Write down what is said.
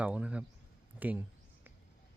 านะครับ เก่ง